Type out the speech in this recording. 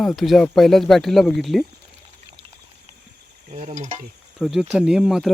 तुझ्या पहिल्याच बॅटरीला बघितली. जरा मोठी. प्रज्योतचा नेम मात्र.